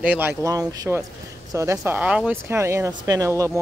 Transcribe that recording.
They like long shorts. So that's why I always kind of end up spending a little more.